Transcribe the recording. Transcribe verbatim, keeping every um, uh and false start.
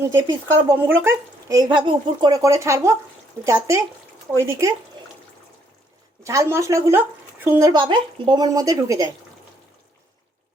যে পিস করা বোমগুলোকে এইভাবে উপর করে করে ছাড়বো, যাতে ওইদিকে ঝাল মশলাগুলো সুন্দরভাবে বোমের মধ্যে ঢুকে যায়।